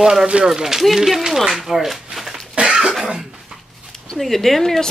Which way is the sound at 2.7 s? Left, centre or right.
Centre.